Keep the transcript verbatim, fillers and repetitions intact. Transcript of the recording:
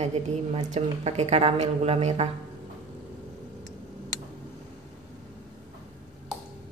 Jadi macam pakai karamel gula merah.